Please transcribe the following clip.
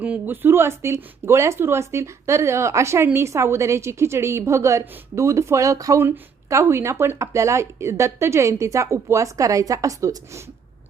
सुरू असतील, गोळ्या सुरू असतील, तर अशांनी साबुदाण्याची खिचडी, भगर, दूध, फळं खाऊन का होईना पण आपल्याला दत्त जयंतीचा उपवास करायचा असतोच.